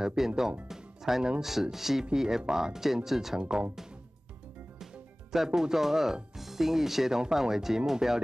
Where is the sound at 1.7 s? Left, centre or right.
Centre.